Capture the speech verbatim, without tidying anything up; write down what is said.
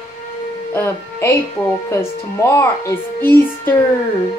of April, because tomorrow is Easter.